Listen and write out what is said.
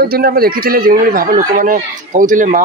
ଦିନ ଆମେ ଦେଖିଥିଲେ ଯେଉଁଭଳି ଭାବେ ଲୋକମାନେ କହୁଥିଲେ ମା।